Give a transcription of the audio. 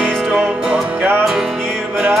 Please don't walk out of here, but I.